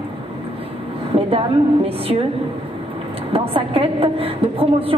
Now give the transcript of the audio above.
Mesdames, Messieurs, dans sa quête de promotion